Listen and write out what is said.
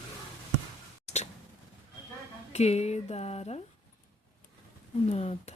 Kedarnath.